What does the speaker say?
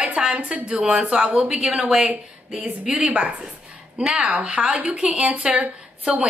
Time to do one, so I will be giving away these beauty boxes. Now, how you can enter to win.